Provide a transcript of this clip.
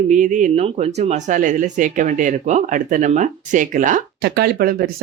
மீதி இன்னும் கொஞ்சம் மசாலா இதில் சேர்க்க வேண்டியிருக்கும். அடுத்து நம்ம சேர்க்கலாம். தக்காளி பழம் பெருசாக.